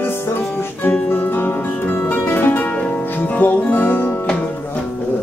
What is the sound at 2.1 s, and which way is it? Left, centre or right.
Music, left.